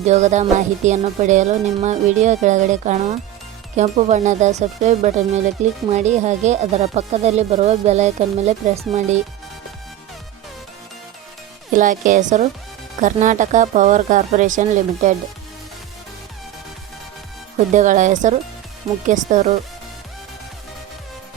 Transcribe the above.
ಉದ್ಯೋಗದ ಮಾಹಿತಿಯನ್ನು ಪಡೆಯಲು ನಿಮ್ಮ ವಿಡಿಯೋ ಕೆಳಗಡೆ ಕಾಣುವ ಕೆಂಪು ಬಣ್ಣದ ಸಬ್ಸ್ಕ್ರೈಬ್ ಬಟನ್ ಮೇಲೆ ಕ್ಲಿಕ್ ಮಾಡಿ. ಹಾಗೆ ಅದರ ಪಕ್ಕದಲ್ಲಿ ಬರುವ ಬೆಲ್ ಐಕನ್ ಮೇಲೆ ಪ್ರೆಸ್ ಮಾಡಿ. ಇಲಾಖೆ ಹೆಸರು ಕರ್ನಾಟಕ power corporation limited. ಹುದ್ದೆಗಳ ಹೆಸರು ಮುಖ್ಯಸ್ಥರು.